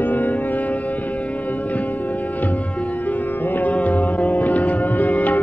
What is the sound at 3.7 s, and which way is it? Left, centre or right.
Music, left.